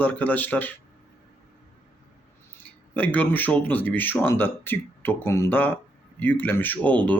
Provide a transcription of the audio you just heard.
Arkadaşlar. Ve görmüş olduğunuz gibi şu anda TikTok'umda yüklemiş olduğum.